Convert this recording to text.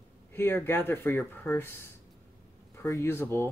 Here, gathered for your perusal.